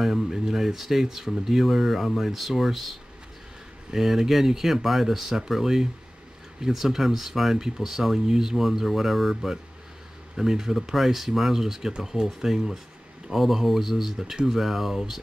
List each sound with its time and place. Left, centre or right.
0.0 s speech: centre
6.9 s speech: centre
7.5 s speech: right
14.5 s speech: centre